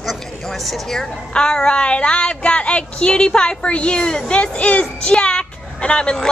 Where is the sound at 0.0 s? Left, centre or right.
Centre.